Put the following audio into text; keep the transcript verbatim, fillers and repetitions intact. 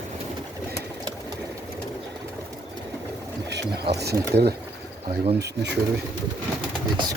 Şimdi at sinekleri de hayvanın üstüne şöyle bir eksik.